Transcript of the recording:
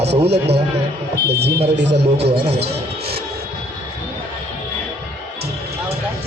असं उलट ना, आपलं झी मराठीचा लोगो आहे ना.